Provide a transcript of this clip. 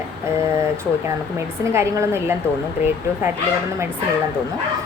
ചോദിക്കണം. നമുക്ക് മെഡിസിനും കാര്യങ്ങളൊന്നും ഇല്ലെന്ന് തോന്നുന്നു. ഗ്രേഡ് 2 ഫാറ്റി ലിവറൊന്നും മെഡിസിൻ ഇല്ലെന്ന് തോന്നുന്നു.